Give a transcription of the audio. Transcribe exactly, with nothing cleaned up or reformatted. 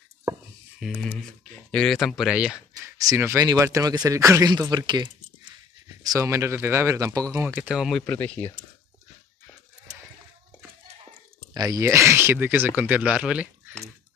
Mm, yo creo que están por allá. Si nos ven, igual tenemos que salir corriendo porque somos menores de edad, pero tampoco como que estemos muy protegidos. Ahí hay gente que se escondió en los árboles.